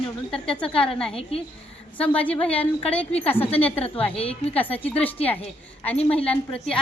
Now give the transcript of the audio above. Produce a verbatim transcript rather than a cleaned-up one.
निवडून, तर त्याचं कारण आहे की संभाजी भैयांकडे एक विकासाचं नेतृत्व आहे, एक विकासाची दृष्टी आहे आणि महिलांप्रती.